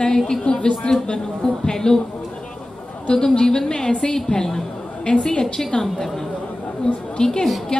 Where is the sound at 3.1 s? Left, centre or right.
Centre.